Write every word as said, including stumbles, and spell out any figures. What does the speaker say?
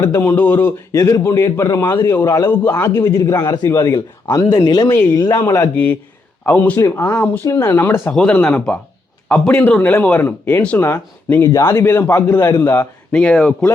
வருத்தம் உண்டு, ஒரு எதிர்ப்பு உண்டு ஏற்படுற மாதிரி ஒரு அளவுக்கு ஆக்கி வச்சிருக்கிறாங்க அரசியல்வாதிகள். அந்த நிலைமையை இல்லாமலாக்கி அவன் முஸ்லீம், ஆ முஸ்லீம் தான், நம்மட சகோதரன் தானப்பா அப்படின்ற ஒரு நிலைமை வரணும். ஏன்னு சொன்னா நீங்க ஜாதி பேதம் பார்க்குறதா இருந்தா, நீங்க குல